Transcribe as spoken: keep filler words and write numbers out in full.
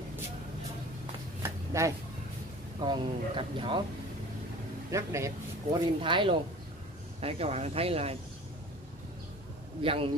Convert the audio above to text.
Đây còn cặp vỏ rất đẹp của Dream Thái luôn. Đây các bạn thấy là gần.